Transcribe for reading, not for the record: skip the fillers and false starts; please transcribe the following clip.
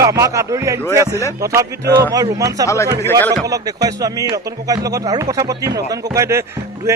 আমাক আদৰি আনিছে। তথাপিতো মই ৰোমাঞ্চ ভিউৱাৰসকলক দেখুৱাইছো। আমি ৰতন ককাইদেউৰ লগত আৰু কথা পাতিম। ৰতন ককাইদেৱে দুই।